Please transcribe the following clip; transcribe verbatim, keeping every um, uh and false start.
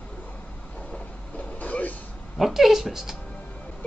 Okay, he's missed.